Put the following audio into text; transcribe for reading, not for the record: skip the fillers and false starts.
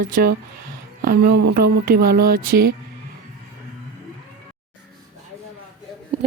আছো? আমিও মোটামুটি ভালো আছি।